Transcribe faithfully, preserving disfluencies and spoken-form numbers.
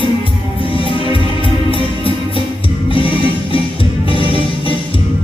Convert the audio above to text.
(no speech)